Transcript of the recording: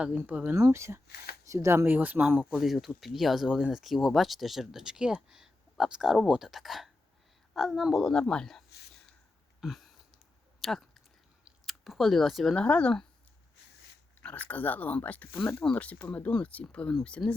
Так він повернувся. Сюди ми його з мамою колись отут підв'язували на такі, о, бачите, жердочки. Бабська робота така. Але нам було нормально. Так, похвалилася виноградом. Розказала вам, бачите, по медонорці, повернувся. Не